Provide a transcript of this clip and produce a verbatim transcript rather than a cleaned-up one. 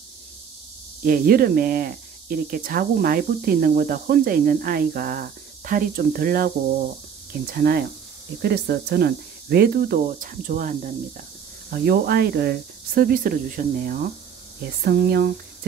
예, 여름에 이렇게 자구 많이 붙어 있는 것보다 혼자 있는 아이가 탈이 좀 덜 나고 괜찮아요. 예, 그래서 저는 외두도 참 좋아한답니다. 어, 요 아이를 서비스로 주셨네요. 예, 성령.